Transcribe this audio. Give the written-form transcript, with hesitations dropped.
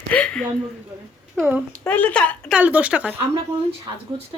জানবো কি করে? ও, তাহলে দোষটা কার? আমরা কোনোদিন সাজগোজটা।